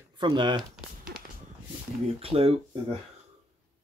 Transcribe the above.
From there, give you a clue of a